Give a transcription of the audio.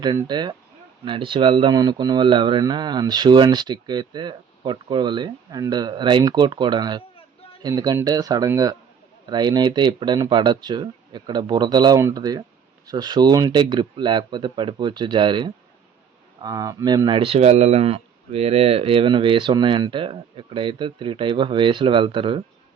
ఏంటంటే నడిచి వెళ్దాం అనుకున్న వాళ్ళు ఎవరైనా and shoe and stick అయితే పట్టుకోవాలి. And rain coat కూడా, ఎందుకంటే సడన్గా రైన్ అయితే ఎప్పుడైనా పడవచ్చు. ఇక్కడ బురదలా ఉంటుంది. సో షూ ఉంటే గ్రిప్, లేకపోతే పడిపోవచ్చు జారి. మేము నడిచి వెళ్ళలేము, వేరే ఏమైనా వేస్ ఉన్నాయంటే ఇక్కడైతే 3 టైప్ ఆఫ్ వేస్లో వెళ్తారు.